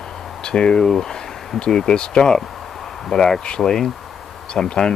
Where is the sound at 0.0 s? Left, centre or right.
Left.